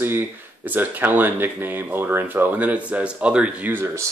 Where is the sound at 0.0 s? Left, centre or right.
Right.